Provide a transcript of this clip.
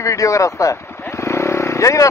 Video का रास्ता है, यही।